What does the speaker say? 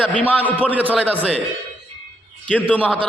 বিমান উপর দিকে চলাইতেছে। কিন্তু।